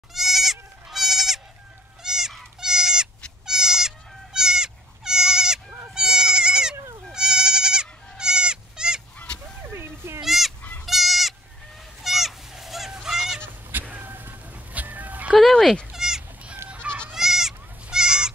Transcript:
Go that way.